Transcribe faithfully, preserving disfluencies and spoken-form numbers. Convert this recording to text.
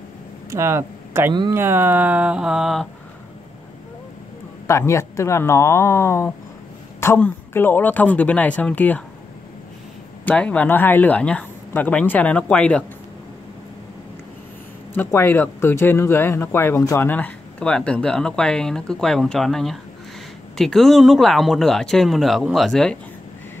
À, cánh à, à, tản nhiệt, tức là nó thông, cái lỗ nó thông từ bên này sang bên kia. Đấy, và nó hai lửa nhá. Và cái bánh xe này nó quay được. Nó quay được từ trên xuống dưới, nó quay vòng tròn này này. Các bạn tưởng tượng nó quay, nó cứ quay vòng tròn này nhá. Thì cứ lúc nào một nửa trên, một nửa cũng ở dưới.